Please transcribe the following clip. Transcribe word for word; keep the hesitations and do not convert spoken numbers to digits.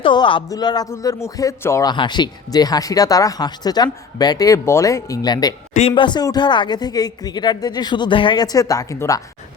তো আবদুল্লাহ রাতুলদের মুখে চড়া হাসি, যে হাসিটা তারা হাসতে চান ব্যাটে বলে ইংল্যান্ডে। টিম বাসে ওঠার আগে থেকেই ক্রিকেটারদের যে শুধু দেখা গেছে তা কিন্তু না।